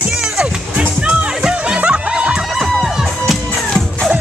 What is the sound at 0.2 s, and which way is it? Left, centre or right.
Music, centre.